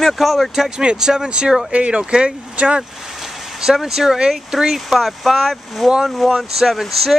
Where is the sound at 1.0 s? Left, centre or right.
Centre.